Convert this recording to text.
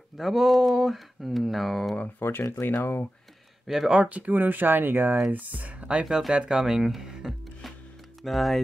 Double? No, unfortunately no. We have Articuno shiny, guys. I felt that coming. Nice.